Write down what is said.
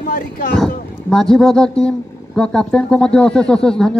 Majhi brother ଟିମ୍ର କ୍ୟାପ୍ଟେନଙ୍କୁ ମଧ୍ୟ ଅଶେଷ ଅଶେଷ ଧନ୍ୟବାଦ।